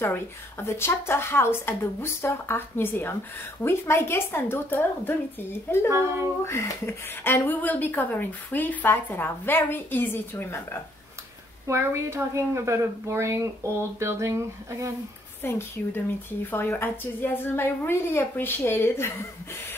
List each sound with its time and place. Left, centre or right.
0.0 s a woman's voice: left
11.6 s a woman's voice: right
15.4 s speech: left